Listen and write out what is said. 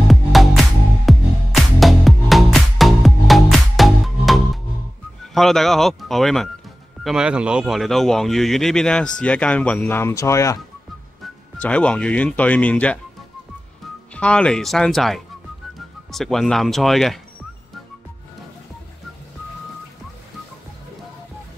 Hello，大家好，我係 Raymond，今日咧同老婆嚟到皇御苑呢邊咧試一間雲南菜啊，就喺皇御苑對面啫，哈尼山寨食雲南菜嘅。